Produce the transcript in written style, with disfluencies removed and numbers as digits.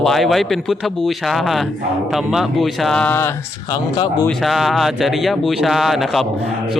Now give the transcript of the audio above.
วายไว้เป็นพุทธบูชา ธรรมบูชา สังฆบูชา อาจริยบูชานะครับ